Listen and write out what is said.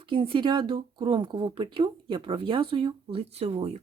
В кінці ряду кромкову петлю я пров'язую лицьовою.